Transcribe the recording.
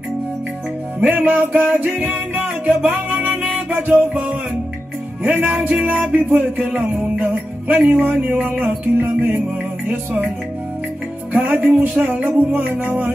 Mema kajingenda ke bangana ne bajova wani. Ngenda njila bipwekela munda. Ngani wani wangakila mema Yesu ani. Kadi mushala bu mwana wa.